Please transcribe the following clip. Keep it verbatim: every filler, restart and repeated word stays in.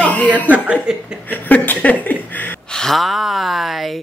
Tell me about it. Okay. Hi.